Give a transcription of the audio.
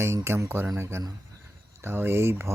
Income করে না কেন, তাও এই।